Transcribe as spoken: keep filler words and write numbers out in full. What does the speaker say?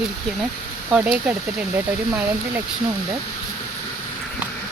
ഇരിക്കുകയാണ്. കുടയൊക്കെ എടുത്തിട്ടുണ്ട് കേട്ടോ. ഒരു മഴന്റെ ലക്ഷണമുണ്ട്.